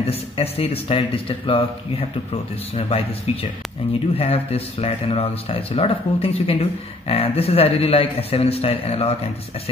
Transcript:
This S8 style digital clock, you have to pro this buy this feature, and you do have this flat analog style. So a lot of cool things you can do, and this is I really like S7 style analog and this S8.